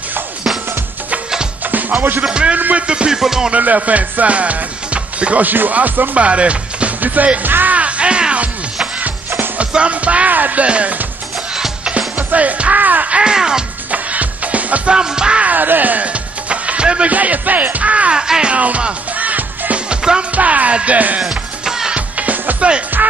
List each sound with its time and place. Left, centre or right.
1.6 s music: right
2.2 s music: centre
3.5 s music: right
9.7 s music: right
11.5 s music: centre
12.2 s music: right; by 13.7 s centre
13.9 s music: right
15.0 s music: centre
15.4 s music: right
17.1 s music: right
18.1 s music: centre
18.5 s music: right
21.2 s music: centre
21.9 s music: right